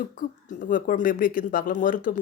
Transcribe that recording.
சுக்கு குழம்பு எப்படி வைக்கிறதுன்னு பார்க்கலாம். மருத்துவம்.